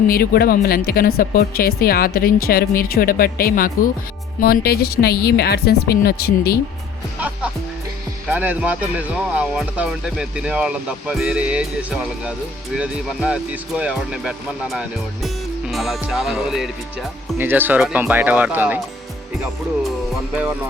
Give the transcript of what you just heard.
మీరు కూడా మమ్మల్ని ఎంతగానో సపోర్ట్ చేసి ఆదరించారు. మీరు చూడబట్టే మాకు మోనిటైజేషన్ అయ్యి యాడ్సెన్స్ పిన్ వచ్చింది. కానీ అది మాత్రం నిజం, ఆ వండుతా ఉంటే మేము తినేవాళ్ళం తప్ప వేరే ఏం చేసేవాళ్ళం కాదు. వీడియో తీయమన్నా తీసుకో, ఎవరు నేను పెట్టమన్నానా అనేవాడిని. అలా చాలా రోజులు ఏడిపించా. నిజ స్వరూపం బయటపడుతుంది. ఇక అప్పుడు 1 by 1.